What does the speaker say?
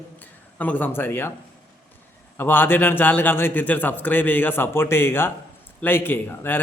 നമുക്ക് സംസാരിക്കാം. അപ്പോൾ ആദ്യമായിട്ടാണ് ചാനൽ കാണുന്നത്, തീർച്ചയായിട്ടും സബ്സ്ക്രൈബ് ചെയ്യുക, സപ്പോർട്ട് ചെയ്യുക, ലൈക്ക് ചെയ്യുക. നേരെ.